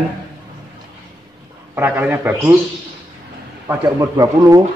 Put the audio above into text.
Perakarannya bagus. Pada umur 20.